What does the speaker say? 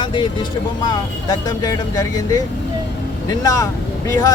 గాంధీ దిష్టిబొమ్మ దగ్ధం చేయడం జరిగింది. నిన్న బీహార్.